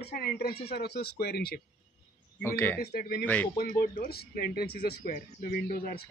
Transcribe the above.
And entrances are also square in shape. You will notice that when you open both doors, the entrance is a square. The windows are square.